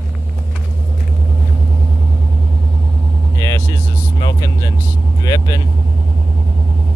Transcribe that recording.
Yeah, she's just smoking and dripping.